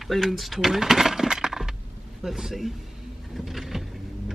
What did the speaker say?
Layden's toy. Let's see.